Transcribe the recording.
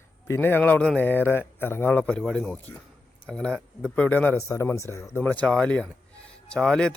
പിന്നെ ഞങ്ങൾ അവിടുന്ന് നേരെ ഇറങ്ങാനുള്ള പരിപാടി നോക്കി. അങ്ങനെ ഇതിപ്പോൾ എവിടെയാണെന്ന് അറിയാം, സ്ഥലം മനസ്സിലായോ? ഇത് നമ്മളെ ചാലിയാണ്. ചാലി.